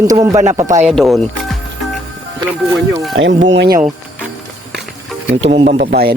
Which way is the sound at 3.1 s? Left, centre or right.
Right.